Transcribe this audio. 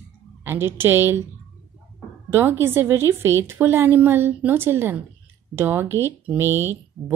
and a tail. Dog is a very faithful animal, no children? Dog eat meat,